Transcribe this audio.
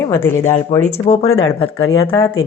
વધેલી દાળ પડી છે, બપોરે દાળ ભાત કર્યા હતા. તે.